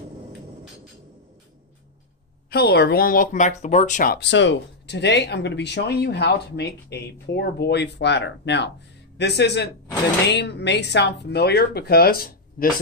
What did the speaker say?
Hello everyone, welcome back to the workshop. So today I'm going to be showing you how to make a Poorboy flatter. Now, this isn't, the name may sound familiar because this